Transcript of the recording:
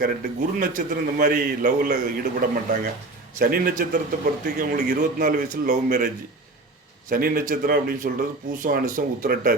Correct. குரு நட்சத்திரம் இந்த மாதிரி லவ்வில் ஈடுபட மாட்டாங்க. சனி நட்சத்திரத்தை பொறுத்தவரைக்கும் உங்களுக்கு 24 வயசில் லவ் மேரேஜ். சனி நட்சத்திரம் அப்படின்னு சொல்கிறது பூசம், அனுசம், உத்திரட்டாதி.